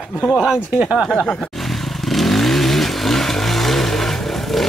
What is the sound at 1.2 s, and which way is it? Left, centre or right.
Speech, left.